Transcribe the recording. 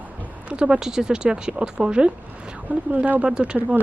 Zobaczycie zresztą, jak się otworzy. One wyglądają bardzo czerwone.